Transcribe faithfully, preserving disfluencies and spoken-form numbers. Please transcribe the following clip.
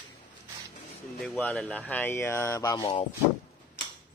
Đi qua này là hai ba một.